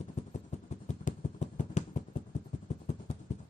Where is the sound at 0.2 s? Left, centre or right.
Left.